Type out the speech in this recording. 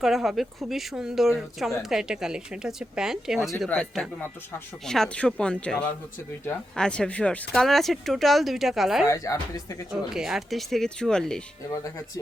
করা হবে। খুবই সুন্দর চমৎকার একটা কালেকশন। এটা হচ্ছে প্যান্ট, এ হচ্ছে দোপাট্টা। মাত্র 750। 750। কালার হচ্ছে দুইটা। আচ্ছা ভিউয়ার্স, কালার আছে টোটাল দুইটা কালার। সাইজ 38 থেকে 44। ওকে, 38 থেকে 44। এবার দেখাচ্ছি।